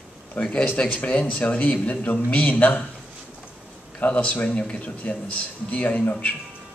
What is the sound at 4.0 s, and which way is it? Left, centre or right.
Speech, left.